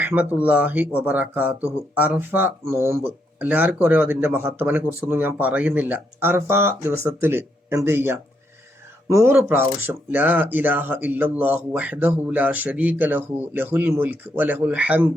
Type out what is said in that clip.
റഹ്മത്തുള്ളാഹി വബറകാതുഹു. അറഫ നോമ്പ് എല്ലാവർക്കും അറിയാം, അതിന്റെ മഹത്വത്തിനെ കുറിച്ചൊന്നും ഞാൻ പറയുന്നില്ല. അറഫ ദിവസത്തിൽ എന്ത് ചെയ്യാം? 100 പ്രാവശ്യം ലാ ഇലാഹ ഇല്ലല്ലാഹു വഹ്ദഹു ലാ ശരീക ലഹു ലഹുൽ മുൽക്ക് വലഹുൽ ഹംദ്.